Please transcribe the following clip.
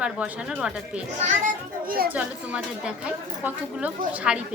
বসানোর অর্ডার পেয়েছি। চলো তোমাদের দেখাই কতগুলো শাড়ি।